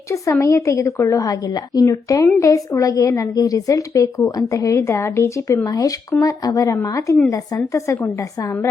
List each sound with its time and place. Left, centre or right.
0.1 s a woman's voice: left
1.9 s a woman's voice: left
5.6 s a woman's voice: left